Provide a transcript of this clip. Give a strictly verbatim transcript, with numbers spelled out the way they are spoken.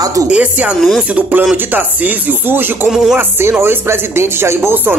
Esse anúncio do plano de Tarcísio surge como um aceno ao ex-presidente Jair Bolsonaro.